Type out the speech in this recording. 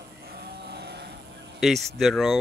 Is the road.